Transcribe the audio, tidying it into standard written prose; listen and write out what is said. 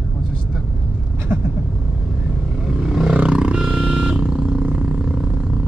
Konsisten.